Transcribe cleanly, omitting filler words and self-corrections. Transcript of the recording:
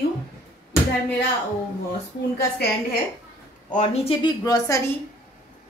इधर मेरा स्पून का स्टैंड है और नीचे भी ग्रोसरी।